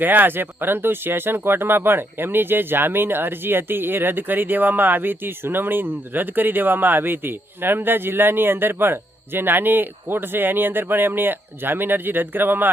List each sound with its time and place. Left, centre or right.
0.0 s speech: right